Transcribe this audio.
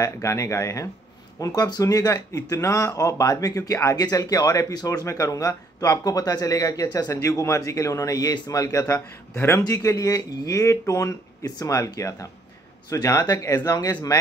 गाने गाए हैं, उनको आप सुनिएगा इतना, और बाद में क्योंकि आगे चल के और एपिसोड्स में करूंगा तो आपको पता चलेगा कि अच्छा संजीव कुमार जी के लिए उन्होंने ये इस्तेमाल किया था, धर्म जी के लिए ये टोन इस्तेमाल किया था। सो जहाँ तक as long as मैं